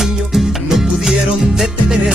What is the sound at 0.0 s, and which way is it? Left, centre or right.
Music, centre.